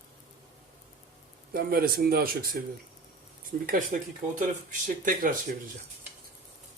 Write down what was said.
Ben böylesini daha çok seviyorum. Şimdi birkaç dakika o tarafı pişecek, tekrar çevireceğim.